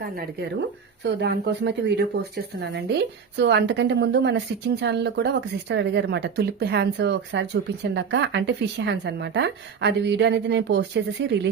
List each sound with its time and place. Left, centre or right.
1.0 s speech: right